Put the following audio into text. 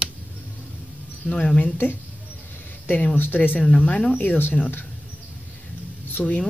Nuevamente tenemos 3 en una mano y 2 en otra. Subimos.